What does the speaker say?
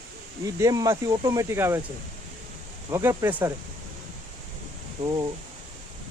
એ ડેમમાંથી ઓટોમેટિક આવે છે વગર પ્રેશરે. તો.